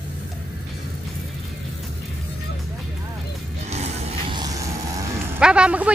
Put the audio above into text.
Baba, magbo.